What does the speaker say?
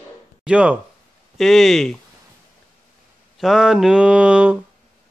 जाओ। ए शानू।